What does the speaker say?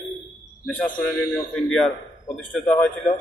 National student union of ইন্ডিয়ার প্রতিষ্ঠিত হয়েছিল।